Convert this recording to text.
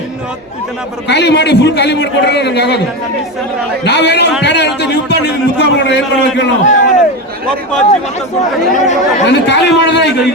ಖಾಲಿ ಮಾಡಿ, ಫುಲ್ ಖಾಲಿ ಮಾಡ್ಕೊಟ್ರೆ ನಂಗೆ ಆಗೋದು. ನಾವೇನೋ ಒಂದು ಪ್ಲಾನ್ ಇರುತ್ತೆ, ನೀವು ಮುದ್ಕ ಮಾಡ್ರೆ ಏನ್ ಮಾಡ್ಬೇಕು ಹೇಳು ನಾವು? ಒಬ್ಬ ಜೀವಂತ. ನನಗೆ ಖಾಲಿ ಮಾಡಿದ್ರೆ ಈಗ.